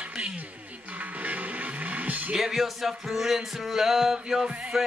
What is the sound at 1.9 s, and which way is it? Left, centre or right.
Music, right.